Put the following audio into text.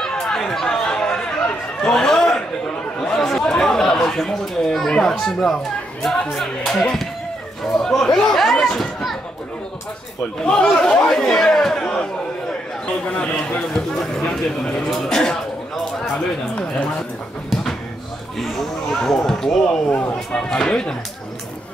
Εντάξει, μπράβο. Καλό ήταν. Καλό ήταν.